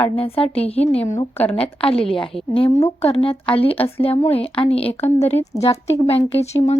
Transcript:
काढण्यासाठी ही नेमणूक करण्यात आलेली आहे. नेमणूक करण्यात आली असल्यामुळे आणि एकंदरीत जागतिक बँकेची.